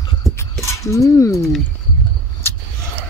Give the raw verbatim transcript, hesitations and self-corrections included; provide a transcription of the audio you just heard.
Uhm.